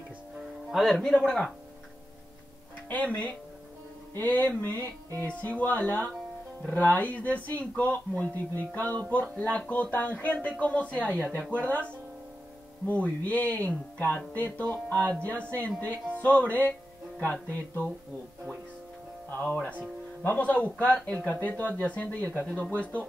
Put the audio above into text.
A ver, mira por acá. M es igual a raíz de 5 multiplicado por la cotangente, ¿cómo se halla? ¿Te acuerdas? Muy bien, cateto adyacente sobre cateto opuesto. Ahora sí, vamos a buscar el cateto adyacente y el cateto opuesto.